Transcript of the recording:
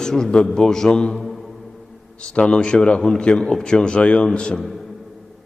Służbę Bożą staną się rachunkiem obciążającym.